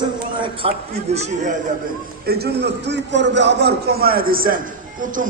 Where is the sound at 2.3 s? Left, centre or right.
Right.